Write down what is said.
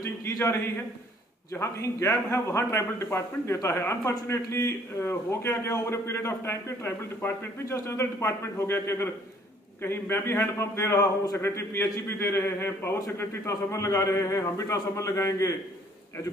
की जा रही है, जहाँ कहीं गैप है वहाँ ट्राइबल डिपार्टमेंट देता है। अनफॉर्चुनेटली हो क्या गया over a period of time पे ट्राइबल डिपार्टमेंट भी just another department हो गया कि अगर कहीं मैं भी हैंड पंप दे रहा हूँ, सेक्रेटरी पीएचई भी दे रहे हैं, power secretary transformer लगा रहे हैं, हम भी ट्रांसफार्मर लगाएंगे।